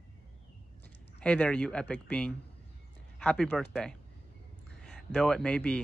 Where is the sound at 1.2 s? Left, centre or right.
Centre.